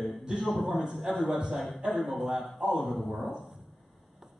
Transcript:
Digital performance of every website, every mobile app, all over the world.